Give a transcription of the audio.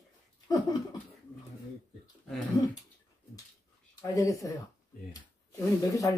잘 되겠어요. 예. 기분이 먹여 살.